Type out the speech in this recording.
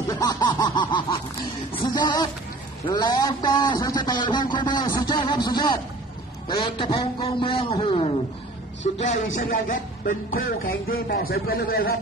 สุดยอดครับแล้วก็สุดยอดพงษ์กงเมืองสุดยอดครับสุดยอด เอกพงษ์กงเมืองโอ้โห สุดยอดอีกเช่นกันครับเป็นคู่แข่งที่เหมาะสมกันเหลือเกินครับ